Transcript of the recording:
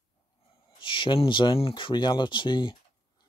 Shenzhen Creality.